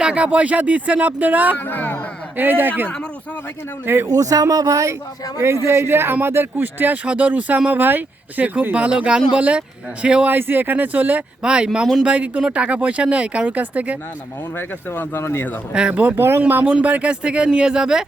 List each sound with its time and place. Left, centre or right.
0.0 s speech: centre
1.6 s speech: left
2.3 s speech: right
4.0 s speech: right
5.6 s speech: right; by 10.3 s centre
10.3 s speech: right
14.5 s speech: left
15.7 s speech: centre
16.1 s speech: right; by 18.0 s centre